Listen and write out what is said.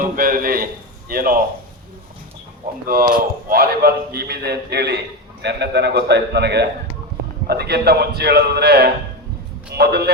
ರೂಪಾಯಲ್ಲಿ ಏನೋ ಒಂದು volleyball team ಇದೆ ಅಂತ ಹೇಳಿ ನಿನ್ನೆ ತಾನೇ ಗೊತ್ತಾಯ್ತು ನನಗೆ. ಅದಕ್ಕಿಂತ ಮುಂಚೆ ಹೇಳೋದಂದ್ರೆ ಮೊದಲನೇ.